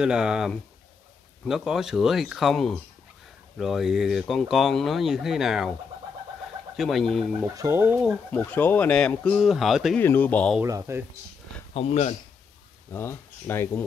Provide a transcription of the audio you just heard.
Là nó có sữa hay không, rồi con nó như thế nào. Chứ mà một số anh em cứ hở tí thì nuôi bộ là thế không nên. Đó, đây cũng.